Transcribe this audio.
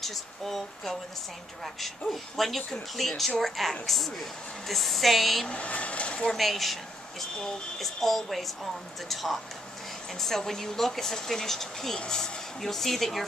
All go in the same direction. Oh, when you complete your X, the same formation is always on the top. And so when you look at the finished piece, you'll see that your